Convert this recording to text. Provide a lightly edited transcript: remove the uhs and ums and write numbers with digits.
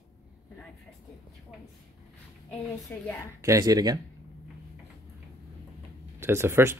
And I pressed it twice. And so yeah. Can I see it again? So it's the first.